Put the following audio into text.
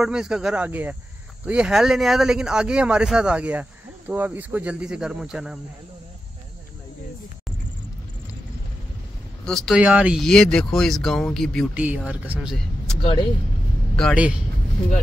Road में इसका घर आगे है। तो ये हैल लेने आया था लेकिन आगे ही हमारे साथ आ गया है, तो अब इसको जल्दी से घर पहुंचाना हमने। दोस्तों यार ये देखो इस गांव की ब्यूटी यार, कसम से। गाड़े गाड़े।